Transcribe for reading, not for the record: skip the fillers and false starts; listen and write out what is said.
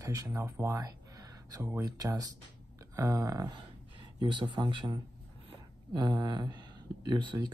Of y. So we just use a function, use.